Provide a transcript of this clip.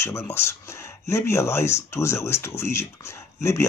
شمال مصر. Libya lies to the west of Egypt. ليبيا.